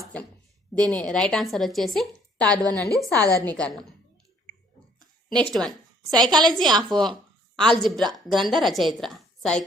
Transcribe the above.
దీని right answer వచ్చేసి third one అండి, సాధారణీకరణం. Next one, psychology of algebra గ్రంథ రచయిత.